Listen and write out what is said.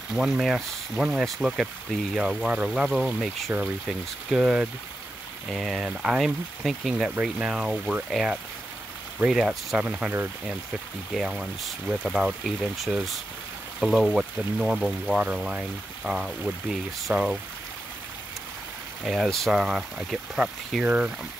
One last look at the water level, make sure everything's good. And I'm thinking that right now we're at right at 750 gallons with about 8 inches below what the normal water line would be. So as I get prepped here,